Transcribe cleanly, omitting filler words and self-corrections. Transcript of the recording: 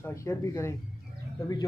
साथ शेयर भी करें। अभी जो।